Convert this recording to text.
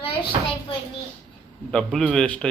Waste అయిపోయింది. డబ్బులు waste.